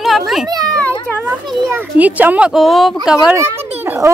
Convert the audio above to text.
आपकी ये चमक, ओ कवर।